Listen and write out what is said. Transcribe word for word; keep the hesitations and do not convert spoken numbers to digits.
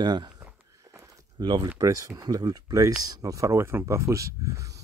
Uh, lovely place, lovely place, not far away from Paphos.